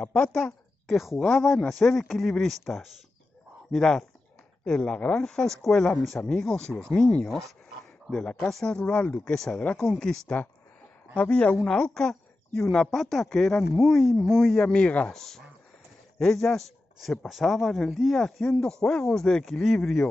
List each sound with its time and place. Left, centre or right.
0.0 s a woman's voice: centre